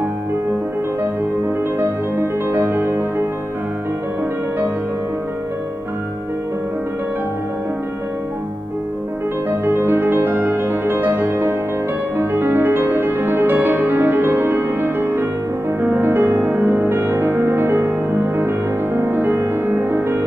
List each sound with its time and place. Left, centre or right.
1.8 s music: right
9.5 s music: right